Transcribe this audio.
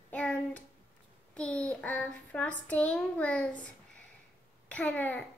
And the frosting was kind of